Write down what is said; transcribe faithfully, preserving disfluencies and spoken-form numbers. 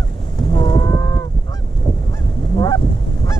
(no speech)